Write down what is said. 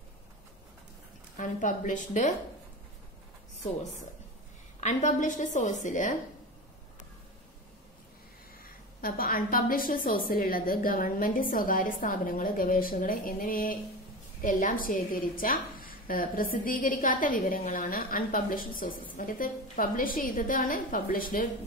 Unpublished source. Unpublished സോഴ്സിൽ, അപ്പൊ unpublished സോഴ്സിലുള്ളത് government, സ്വകാര്യ സ്ഥാപനങ്ങൾ, ഗവേഷകർ എന്നിവയെ എല്ലാം ശേഖരിച്ച പ്രസിദ്ധീകരിക്കാത്ത വിവരങ്ങളാണ് അൺപബ്ലിഷ്ഡ് സോഴ്സസ്. മറ്റേത് പബ്ലിഷ് ചെയ്തതാണ് പബ്ലിഷ്ഡ്.